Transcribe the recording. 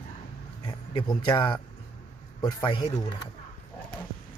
เดี๋ยวผมจะ เปิดไฟให้ดูนะครับ